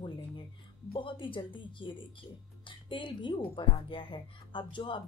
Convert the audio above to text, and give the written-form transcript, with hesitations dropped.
भून लेंगे बहुत ही जल्दी। ये देखिए तेल भी ऊपर आ गया है। अब जो आप